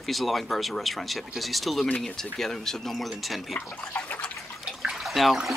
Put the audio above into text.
He's allowing bars or restaurants yet because he's still limiting it to gatherings of no more than 10 people. Now,